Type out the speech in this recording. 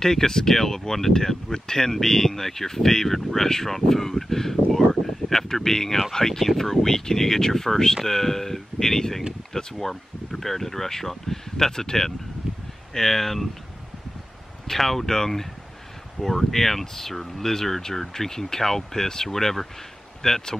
Take a scale of 1 to 10, with 10 being like your favorite restaurant food, or after being out hiking for a week and you get your first anything that's warm prepared at a restaurant. That's a 10. And cow dung or ants or lizards or drinking cow piss or whatever, that's a